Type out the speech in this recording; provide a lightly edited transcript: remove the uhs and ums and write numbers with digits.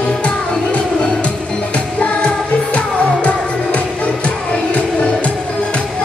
Love you so much ไม่ต้องแค่ you.